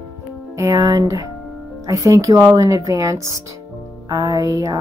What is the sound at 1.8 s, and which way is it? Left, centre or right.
Speech, right.